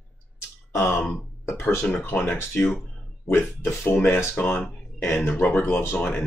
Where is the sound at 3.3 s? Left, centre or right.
Left.